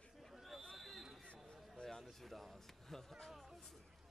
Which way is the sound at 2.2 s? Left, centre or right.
Centre.